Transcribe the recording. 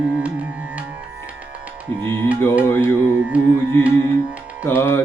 হৃদয় বুঝি।